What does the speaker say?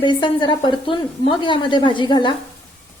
बेसन जरा परतून मग यामध्ये भाजी घाला.